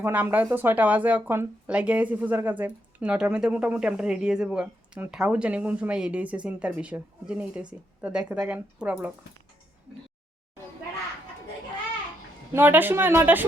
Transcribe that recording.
এখন আমরা তো 6টা বাজে, এখন লাগিয়ে গেছি পূজার কাছে। 9টার মধ্যে মোটামুটি আমরা রেডি হয়ে যাবো। ঠাকুর জানি কোন সময় রেডি হয়েছে, চিন্তার বিষয় জেনে হইতেছি। তো দেখতে থাকেন পুরা ব্লগ। 9টার সময়।